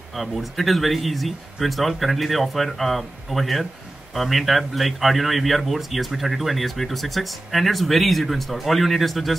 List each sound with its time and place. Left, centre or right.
0.1 s a man's voice: centre